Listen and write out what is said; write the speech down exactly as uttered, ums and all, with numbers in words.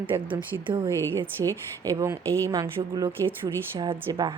একদম সিদ্ধ হয়ে গেছে এবং এই মাংসগুলোকে ছুরির সাহায্যে বা।